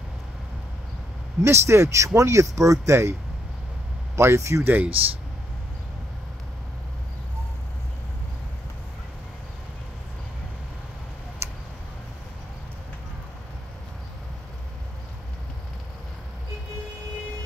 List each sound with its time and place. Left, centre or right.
1.4 s speech: right
4.2 s speech: right
4.6 s speech: right
11.4 s a sound: right